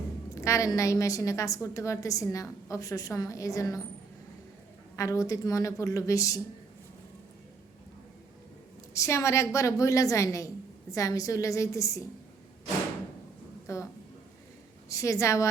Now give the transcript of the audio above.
Current নাই, মেশিনে কাজ করতে পারতেছি না অবসর সময়, এই জন্য আর অতীত মনে পড়লো বেশি। সে আমার একবারও বইলা যায় নাই যে আমি চলে যাইতেছি। তো সে যাওয়া।